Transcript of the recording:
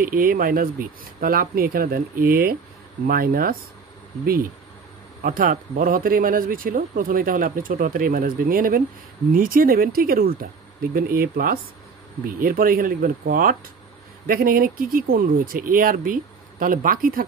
এ minus B, তাহলে আপনি এখানে দেন এ মাইনাস বি, অর্থাৎ বড় হাতের এ মাইনাস বি ছিল প্রথমেই, তাহলে আপনি ছোট হাতের এ মাইনাস বি নিয়ে নেবেন, নিচে নেবেন ঠিক এর উল্টা, লিখবেন এ প্লাস বি। এরপরে এখানে লিখবেন কট। দেখেন এখানে কি কি কোণ রয়েছে, এ আর বি, তাহলে বাকি থাকলো।